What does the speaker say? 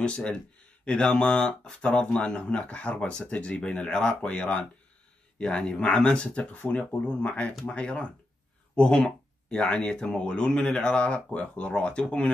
يسأل إذا ما افترضنا أن هناك حربا ستجري بين العراق وإيران، يعني مع من ستقفون؟ يقولون مع إيران، وهم يعني يتمولون من العراق ويأخذون رواتبهم من.